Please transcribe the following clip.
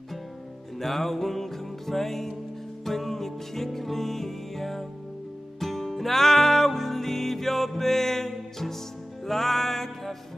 And I won't complain when you kick me out. And I will leave your bed just like I